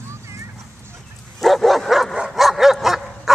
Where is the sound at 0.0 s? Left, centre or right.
Right.